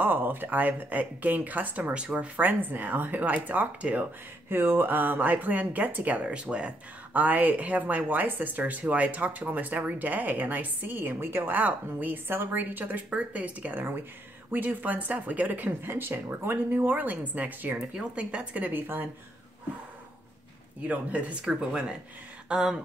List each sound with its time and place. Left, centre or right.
0.0 s speech: right
4.5 s speech: right
7.2 s speech: right
14.5 s speech: right
15.8 s speech: right
17.9 s speech: right
18.7 s speech: right
20.8 s speech: right
21.5 s speech: centre